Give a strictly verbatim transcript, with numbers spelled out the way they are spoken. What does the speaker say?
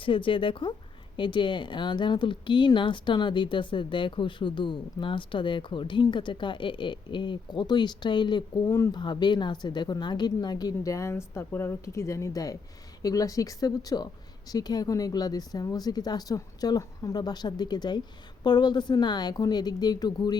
যে দেখো, এই যে জান্নাতুল কি নাচটা না দিতেছে, দেখো শুধু নাচটা দেখো, ঢিঙ্কা চাকা এ এ এ কত স্টাইলে কোন ভাবে নাচে দেখো, নাগিন নাগিন ড্যান্স, তারপর আরও কী কী জানি দেয়, এগুলা শিখছে বুঝছো, শিখে এখন এগুলা দিচ্ছে। আমি বলছি কি আসছো চলো আমরা বাসার দিকে যাই, পরে বলতেছে না এখন এদিক দিয়ে একটু ঘুরি।